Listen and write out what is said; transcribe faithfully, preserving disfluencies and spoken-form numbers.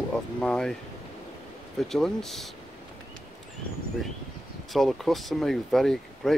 Of my vigilance. We saw the customer, he was very grateful.